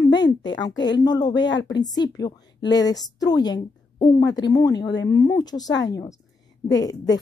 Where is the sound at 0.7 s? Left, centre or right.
Centre.